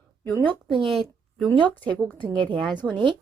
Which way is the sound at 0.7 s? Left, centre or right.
Centre.